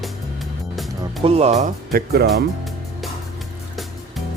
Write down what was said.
콜라 100g.